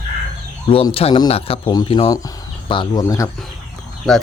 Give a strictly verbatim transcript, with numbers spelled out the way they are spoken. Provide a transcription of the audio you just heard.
รวมชั่งน้ำหนักครับผมพี่น้องปลารวมนะครับ ได้